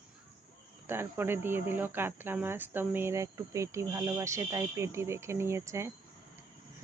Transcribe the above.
তারপরে দিয়ে দিল কাতলা মাছ। তো মেয়েরা একটু পেটি ভালোবাসে, তাই পেটি দেখে নিয়েছে।